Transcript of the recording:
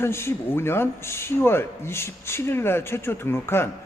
2015년 10월 27일 날 최초 등록한